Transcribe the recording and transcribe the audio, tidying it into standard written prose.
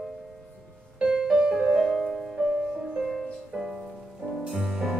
(no speech)